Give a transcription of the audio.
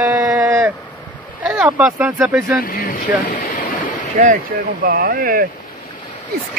È abbastanza pesantuccia. C'è, compà.